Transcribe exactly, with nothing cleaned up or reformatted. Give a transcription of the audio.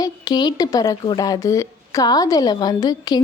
கேட்டு பெறக்கூடாது, காதலை வந்து.